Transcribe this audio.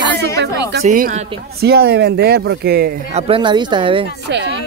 Súper rica. Sí, sí ha de vender porque a plena vista se ve. Sí.